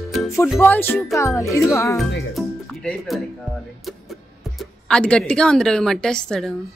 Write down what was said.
Football shoe కావాలి. ఇదిగో. ఈ టైప్ కదా నీకు కావాలి. అది గట్టిగా ఉంది రవి, మట్టేస్తాడు.